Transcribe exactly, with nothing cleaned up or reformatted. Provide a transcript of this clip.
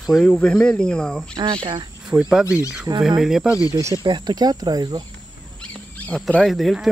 Foi o vermelhinho lá, ó. Ah, tá. Foi pra vídeo. O Aham. vermelhinho é pra vídeo. Aí você aperta aqui atrás, ó. Atrás dele tem